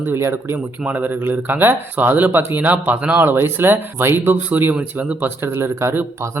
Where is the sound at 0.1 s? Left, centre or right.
Right.